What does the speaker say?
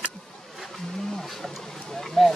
មែន។